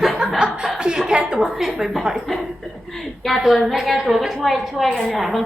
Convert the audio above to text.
พี่แก้ตัวให้บ่อย แก้ตัวไม่แก้ตัวก็ช่วยช่วยกันเนี่ยบาง